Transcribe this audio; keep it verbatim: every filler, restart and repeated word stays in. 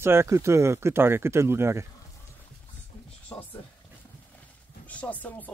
Aia cât, cât are? Câte luni are? Șase, șase luni sau.